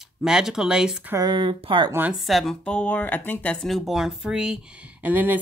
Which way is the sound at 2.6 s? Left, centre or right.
Left.